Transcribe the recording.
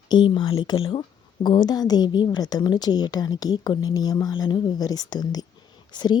ఈ మాలికలో గోదాదేవి వ్రతమును చేయటానికి కొన్ని నియమాలను వివరిస్తుంది. శ్రీ.